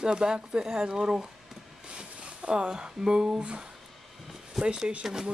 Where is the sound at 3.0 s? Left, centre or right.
Right.